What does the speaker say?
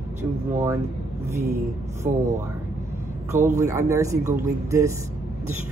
To 1v4. Gold League, I've never seen Gold League this.